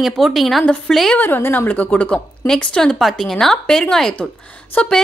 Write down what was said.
நீங்கள் போட்டிங்கன்னா அந்த ஃப்ளேவர் வந்து நம்மளுக்கு கொடுக்கும். நெக்ஸ்ட் வந்து பார்த்தீங்கன்னா பெருங்காயத்தூள். ஸோ